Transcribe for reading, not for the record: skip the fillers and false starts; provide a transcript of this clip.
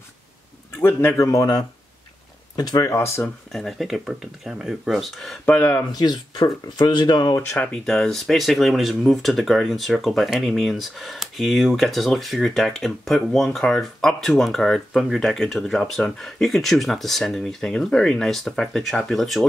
With Negromona, it's very awesome, and I think I burped in the camera. Ew, gross. But for those who don't know what Chappie does, basically when he's moved to the Guardian Circle by any means, you get to look through your deck and put one card, up to one card, from your deck into the drop zone. You can choose not to send anything. It's very nice, the fact that Chappie lets you look